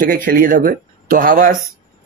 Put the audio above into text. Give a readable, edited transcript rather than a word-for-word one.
থেকে খেলিয়ে দেবে। তো হাবাস।